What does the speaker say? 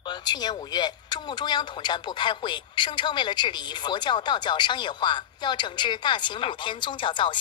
去年5月，中共中央统战部开会，声称为了治理佛教、道教商业化，要整治大型露天宗教造。